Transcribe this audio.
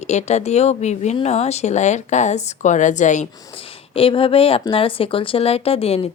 এটা দিয়েও বিভিন্ন সেলাইয়ের কাজ করা যায়। এইভাবেই আপনারা সেকল সেলাইটা দিয়ে নিতে।